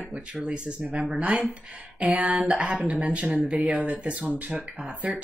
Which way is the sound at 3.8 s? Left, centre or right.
Right.